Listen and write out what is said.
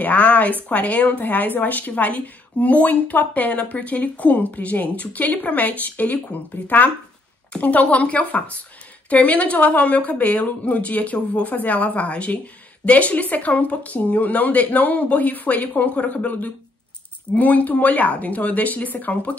reais, R$ 40, eu acho que vale muito a pena, porque ele cumpre, gente. O que ele promete, ele cumpre, tá? Então, como que eu faço? Termino de lavar o meu cabelo no dia que eu vou fazer a lavagem, deixo ele secar um pouquinho, não borrifo ele com o couro cabeludo muito molhado, então eu deixo ele secar um pouquinho.